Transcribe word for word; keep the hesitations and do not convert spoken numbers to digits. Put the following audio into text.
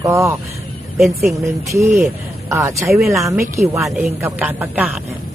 ก็ เป็นสิ่งหนึ่งที่ ใช้เวลาไม่กี่วันเองกับการประกาศเนี่ย